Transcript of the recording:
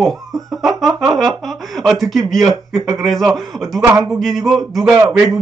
특히 미영이가 그래서 누가 한국인이고 누가 외국인.